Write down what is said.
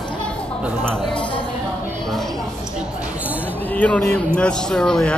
That's about it. But you don't even necessarily